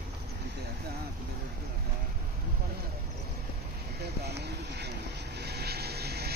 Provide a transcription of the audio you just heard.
Ante asa.